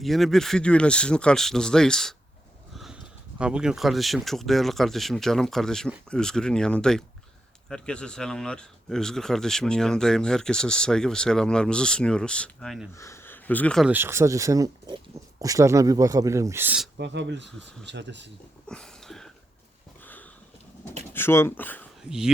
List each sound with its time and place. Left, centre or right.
0.0 s speech: centre
13.0 s speech: centre
17.0 s speech: right
18.7 s a sound: centre
21.1 s speech: centre